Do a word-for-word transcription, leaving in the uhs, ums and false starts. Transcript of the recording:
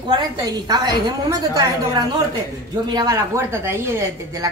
cuarenta y estaba, en ese momento estaba haciendo Gran Norte. Yo miraba la puerta de ahí, de, de, de la